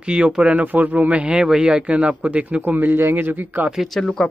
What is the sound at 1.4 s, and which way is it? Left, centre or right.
Speech, centre.